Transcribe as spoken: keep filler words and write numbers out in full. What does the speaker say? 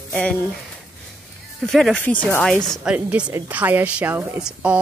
And prepare to feast your eyes on this entire shelf. It's all.